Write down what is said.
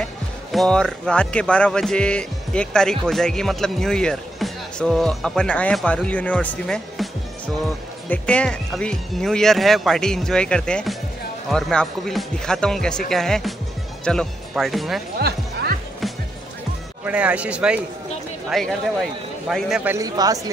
और रात के 12 बजे 1 तारीख हो जाएगी, मतलब न्यू ईयर। सो अपन आए हैं पारुल यूनिवर्सिटी में। सो देखते हैं, अभी न्यू ईयर है, पार्टी इंजॉय करते हैं और मैं आपको भी दिखाता हूँ कैसे क्या है। चलो पार्टी में अपने आशीष भाई, भाई करते भाई, भाई ने पहले ही पास ले।